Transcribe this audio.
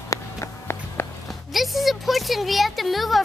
This is important. We have to move our